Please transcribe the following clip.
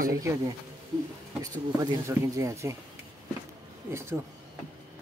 क्या त्यहाँ यस्तो गुफा देख्न सकिन्छ यहाँ चाहिँ यस्तो।